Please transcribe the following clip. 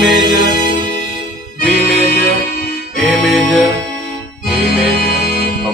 Major, B major, A major, E major.